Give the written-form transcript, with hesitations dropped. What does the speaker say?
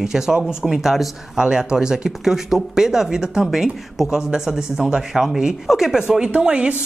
É só alguns comentários aleatórios aqui, porque eu estou pé da vida também por causa dessa decisão da Xiaomi aí. Ok, pessoal, então é isso.